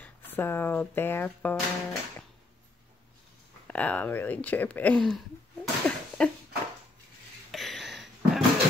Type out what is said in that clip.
So therefore, oh, I'm really tripping. I'm really